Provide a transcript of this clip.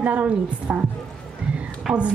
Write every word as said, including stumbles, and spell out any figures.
Dla rolnictwa.